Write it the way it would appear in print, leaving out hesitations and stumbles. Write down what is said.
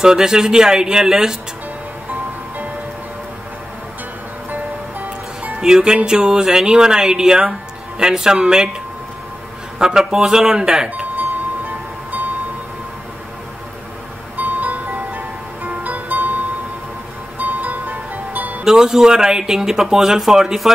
So this is the idea list. You can choose any one idea and submit a proposal on that. Those who are writing the proposal for the first